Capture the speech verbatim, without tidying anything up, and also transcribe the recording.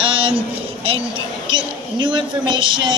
Um, and get new information.